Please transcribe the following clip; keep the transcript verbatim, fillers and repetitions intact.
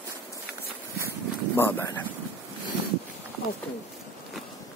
Va bene. Ok.